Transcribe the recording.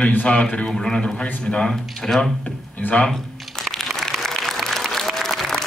인사드리고 물러나도록 하겠습니다. 차렷 인사.